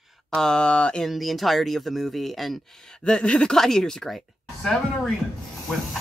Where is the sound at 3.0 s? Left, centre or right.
Left.